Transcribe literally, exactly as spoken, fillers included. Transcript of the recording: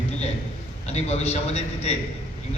दिले आहे आणि भविष्यामध्ये तिथे.